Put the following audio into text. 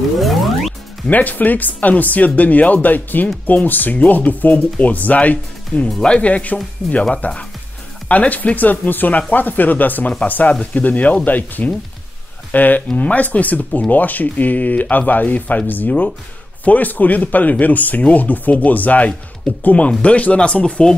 Netflix anuncia Daniel Dae Kim como Senhor do Fogo Ozai em live action de Avatar. A Netflix anunciou na quarta-feira da semana passada que Daniel Dae Kim, mais conhecido por Lost e Hawaii 5-0, foi escolhido para viver o Senhor do Fogo Ozai, o comandante da Nação do Fogo.